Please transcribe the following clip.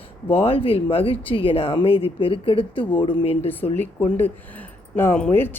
வாழ்வில் மகிழ்ச்சி என அமைதி பெருக்கெடுத்து ஓடும் என்று சொல்லிக்கொண்டு நாம் முயற்சி.